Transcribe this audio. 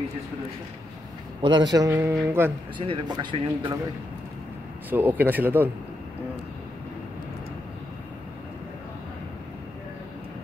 Misis ko doon siya. Wala na siyang kwan. Kasi hindi nagbakasyon yung dalawa eh. So okay na sila doon.